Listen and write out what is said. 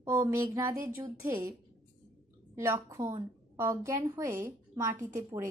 ও মেঘনাদের যুদ্ধে লক্ষ্মণ অজ্ঞান হয়ে মাটিতে পড়ে।